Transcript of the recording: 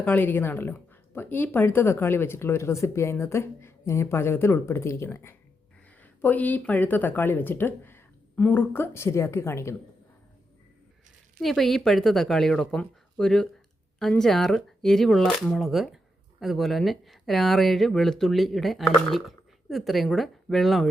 തക്കാളി ഇരിക്കുന്നതാണല്ലോ. അപ്പോൾ ഈ പഴുത്ത തക്കാളി വെച്ചിട്ടുള്ള ഒരു റെസിപ്പിയാണ് ഇന്നത്തെ പാചകത്തിൽ ഉൾപ്പെടുത്തിയിരിക്കുന്നത്. അപ്പോൾ ഈ പഴുത്ത തക്കാളി വെച്ചിട്ട് മുറുക്ക് ശരിയാക്കി കാണിക്കുന്നു. ഇനിയിപ്പോൾ ഈ പഴുത്ത തക്കാളിയോടൊപ്പം ഒരു 5-6 എരിവുള്ള മുളക്, അതുപോലെ തന്നെ ഒരു 6-7 വെളുത്തുള്ളിയുടെ അല്ലി, ഇത് ഇത്രയും കൂടെ വെള്ളം.